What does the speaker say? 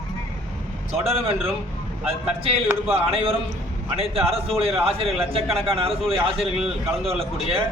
தொடரும் என்றும், அது தற்செயல் விருப்ப அனைவரும் அனைத்து அரசு ஊழியர் ஆசிரியர்கள், லட்சக்கணக்கான அரசு ஊழியர் ஆசிரியர்கள் கலந்து கொள்ளக்கூடிய.